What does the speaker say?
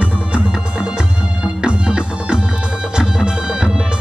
(no speech)